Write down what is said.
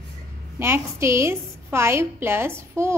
Next is 5 plus 4.